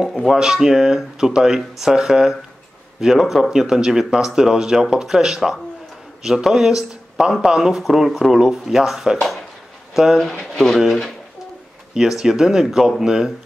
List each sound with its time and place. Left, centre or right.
0.3 s speech: centre